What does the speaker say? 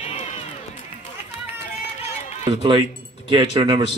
To the plate, the catcher, number